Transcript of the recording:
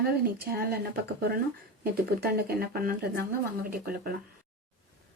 இன்னைக்கு சேனலில் என்ன பார்க்க போகிறோன்னா, நேற்று புத்தாண்டுக்கு என்ன பண்ணுன்றதாங்க. வாங்க வீடியோக்குள்ள போகலாம்.